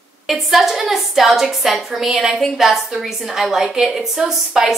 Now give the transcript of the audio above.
It's such a nostalgic scent for me, and I think that's the reason I like it. It's so spicy.